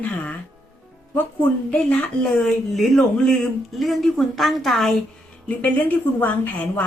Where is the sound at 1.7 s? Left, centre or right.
Centre.